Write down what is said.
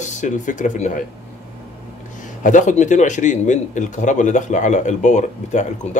الفكرة في النهاية. هتاخد 220 من الكهرباء اللي داخله على ال power بتاع ال conductor.